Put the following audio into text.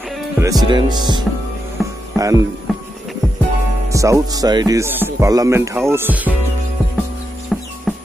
Residence, and south side is Parliament House.